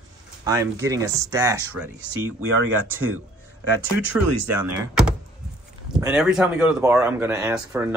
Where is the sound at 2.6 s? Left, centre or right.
Right.